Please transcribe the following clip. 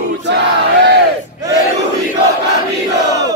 Lucha es el único camino.